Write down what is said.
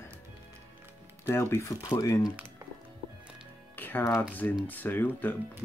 They'll be for putting cards into that